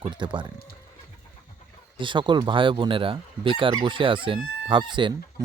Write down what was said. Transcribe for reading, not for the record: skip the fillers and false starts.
করতে পারেন। যে সকল ভাই বোনেরা বেকার বসে আছেন, ভাবছেন।